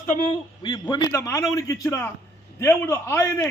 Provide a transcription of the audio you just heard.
ఈ భూమి మీద మానవునికి ఇచ్చిన దేవుడు ఆయనే.